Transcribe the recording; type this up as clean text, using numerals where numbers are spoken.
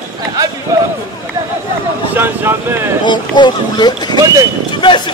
Jamais. Oh, boule. Tu mets.